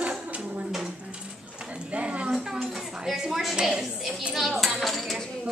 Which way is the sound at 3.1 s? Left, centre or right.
Centre.